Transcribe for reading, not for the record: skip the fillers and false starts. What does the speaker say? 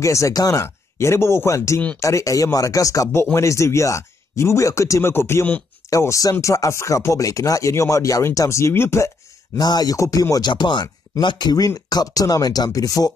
Sɛ Ghana yɛde bɔbɔ kwanten ɛde ɛyɛ Madagascar bɔ Wednesday wie a, yɛbubu yɛkɔtɛm akɔpie mu ɛwɔ Central Africa Republic na yɛne ɔma de arentam sɛ yɛwie pɛ na yɛkɔpie mu wɔ Japan na Kirin Cup tournament ampanyinfoɔ.